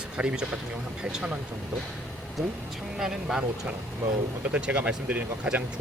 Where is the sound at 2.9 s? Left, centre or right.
Centre.